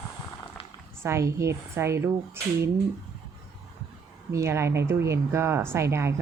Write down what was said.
ใส่เห็ดใส่ลูกชิ้น มีอะไรในตู้เย็นก็ใส่ได้